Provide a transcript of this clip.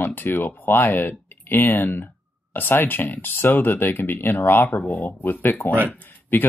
Want to apply it in a sidechain so that they can be interoperable with Bitcoin. Right. Because